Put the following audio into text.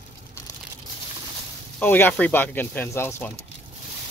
Oh, we got free Bakugan pins. That was fun.